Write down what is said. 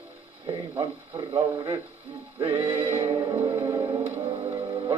Seemannsfrau des Sees.